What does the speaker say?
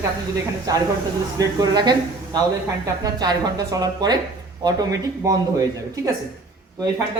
আপনি যদি এখানে 4 ঘন্টা যদি সিলেক্ট করে রাখেন, তাহলে ফ্যানটা আপনার 4 ঘন্টা চলার পরে অটোমেটিক বন্ধ হয়ে যাবে, ঠিক আছে? তো এই ফ্যানটা।